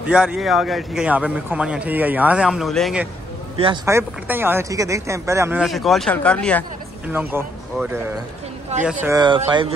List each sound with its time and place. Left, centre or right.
0.0 s a man's voice: centre
3.5 s a man's voice: centre
8.7 s speech: centre